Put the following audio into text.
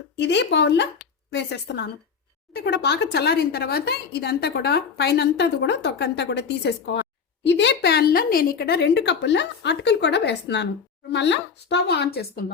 ఇదే బౌల్లో వేసేస్తున్నాను. అంతా కూడా బాగా చల్లారిన తర్వాత ఇదంతా కూడా పైన అంతా కూడా తొక్కంతా కూడా తీసేసుకోవాలి. ఇదే ప్యాన్లో నేను ఇక్కడ 2 కప్పుల అటుకులు కూడా వేస్తున్నాను. మళ్ళీ స్టవ్ ఆన్ చేసుకుందాం.